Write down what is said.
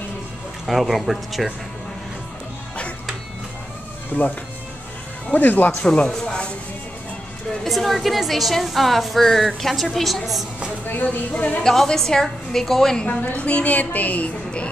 I hope I don't break the chair. Good luck. What is Locks for Love? It's an organization for cancer patients. All this hair, they go and clean it. They